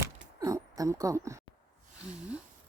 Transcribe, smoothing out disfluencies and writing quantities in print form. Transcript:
เอาตำกล้อง